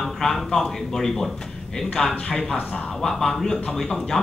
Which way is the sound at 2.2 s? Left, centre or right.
Centre.